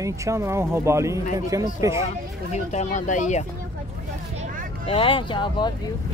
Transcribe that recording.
Tinha não, robalinho, tinha no peixe. O rio Tramandaí, ó. É, já a avó viu.